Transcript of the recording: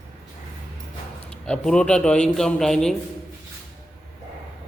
আর পুরোটা drawing cum dining.